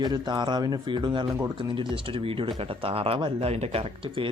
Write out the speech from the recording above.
ഈ ഒരു താറാവിന് ഫീഡും കാരണം കൊടുക്കുന്നതിന്റെ ജസ്റ്റ് ഒരു വീഡിയോ എടുക്കട്ടെ. താറാവല്ല, അതിന്റെ കറക്റ്റ് പേര്.